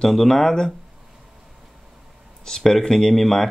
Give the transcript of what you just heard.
Nada. Espero que ninguém me mate.